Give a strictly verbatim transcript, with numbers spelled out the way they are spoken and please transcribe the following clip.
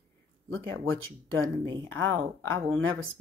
Look at what you've done to me. I'll, I will never speak.